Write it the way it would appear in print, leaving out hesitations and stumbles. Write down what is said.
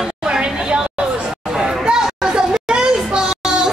Somewhere in the yellow. That was amazeballs.